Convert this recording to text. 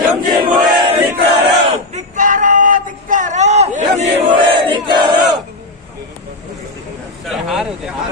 ಧಿಕ್ಕಾರ, ಧಿಕ್ಕಾರ.